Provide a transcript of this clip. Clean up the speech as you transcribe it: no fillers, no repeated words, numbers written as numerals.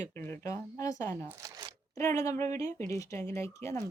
ഒക്കെ ഉണ്ട് കേട്ടോ. നല്ല സാധനമാണ്. ഇത്രയുള്ള നമ്മുടെ വീഡിയോ. വീഡിയോ ഇഷ്ടമെങ്കിൽ ലൈക്ക് ചെയ്യുക. നമ്മുടെ.